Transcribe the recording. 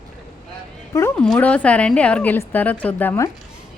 ఇప్పుడు మూడోసారి అండి, ఎవరు గెలుస్తారో చూద్దామా.